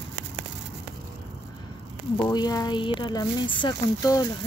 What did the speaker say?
Voy a ir a la mesa con todos los